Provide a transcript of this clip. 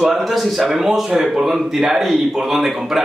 Altas y sabemos por dónde tirar y por dónde comprar.